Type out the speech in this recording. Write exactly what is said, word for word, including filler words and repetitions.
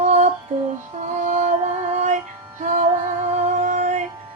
হাওয়ায় হাওয়ায়।